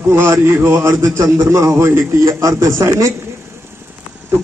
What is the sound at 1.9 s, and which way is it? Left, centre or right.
Speech, right.